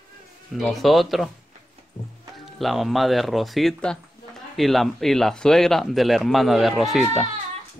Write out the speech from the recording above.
Nosotros, la mamá de Rosita y la suegra de la hermana de Rosita.